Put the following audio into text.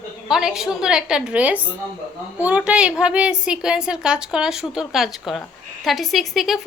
অনেক সুন্দর একটা ড্রেস, পুরোটা এভাবে সিকোয়েন্সের কাজ করা, সুতোর কাজ করা। 36 থেকে।